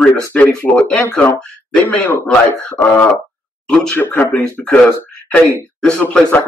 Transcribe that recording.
Create a steady flow of income, they may like blue chip companies because, hey, this is a place I